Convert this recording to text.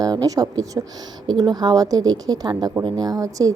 কারণে সব কিছু এগুলো হাওয়াতে রেখে ঠান্ডা করে নেওয়া হচ্ছে।